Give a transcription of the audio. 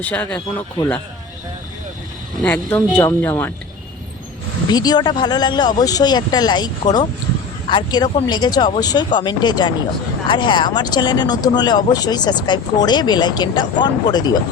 শাক এখনো খোলা, মানে একদম জমজমাট। ভিডিওটা ভালো লাগলে অবশ্যই একটা লাইক করো, আর কীরকম লেগেছে অবশ্যই কমেন্টে জানিও। আর হ্যাঁ, আমার চ্যানেলে নতুন হলে অবশ্যই সাবস্ক্রাইব করে বেল আইকনটা অন করে দিও।